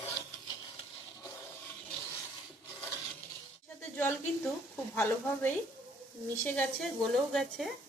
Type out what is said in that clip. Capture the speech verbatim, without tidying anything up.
সাথে জল কিন্তু খুব ভালোভাবেই মিশে গেছে, গলেও গেছে।